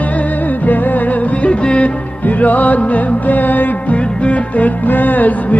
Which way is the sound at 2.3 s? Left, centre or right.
Left.